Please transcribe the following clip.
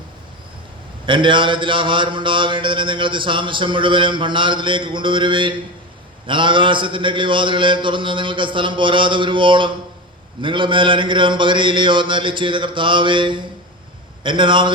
എന്റെ ആലയത്തിൽ ആഹാരമുണ്ടാകേണ്ടതിന് നിങ്ങൾ ദശാംശം മുഴുവനും ഭണ്ഡാരത്തിലേക്ക് കൊണ്ടുവരുവീൻ. ഞാൻ ആകാശത്തിന്റെ കിളിവാതിലുകളെ തുറന്ന് നിങ്ങൾക്ക് സ്ഥലം പോരാതെ വരുവോളം നിങ്ങളുടെ മേൽ അനുഗ്രഹം പകരിയില്ലയോ എന്നരുളി ചെയ്ത കർത്താവേ, എന്റെ നാമത്തിൽ.